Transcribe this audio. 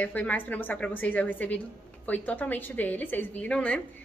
Foi mais pra mostrar pra vocês, o recebido foi totalmente dele, vocês viram, né?